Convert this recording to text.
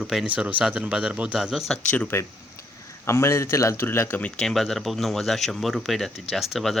रुपये आणि सर्वसाधारण बाजारभाव 10,700 रुपये. अंमळनेर येथे लाल तुरीला कमीत कमी बाजारभाव 9,100 रुपये, जास्तीत जास्त बाजार.